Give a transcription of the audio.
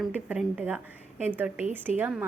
డిఫరెంట్గా ఎంతో టేస్టీగా.